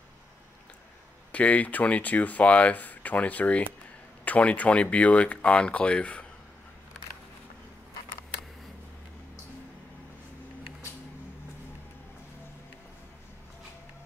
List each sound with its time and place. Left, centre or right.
1.3 s speech: left